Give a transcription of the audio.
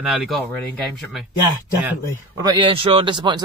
An early goal, really, in game, shouldn't we? Yeah, definitely. Yeah. What about you, Sean? Disappointing.